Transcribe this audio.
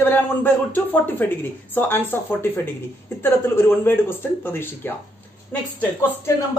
വിലയാണ് 1/√2, 45 degree. So answer 45 degree. ഇത്തരത്തിൽ ഒരു one word question പ്രതീക്ഷിക്കാം. Next question number.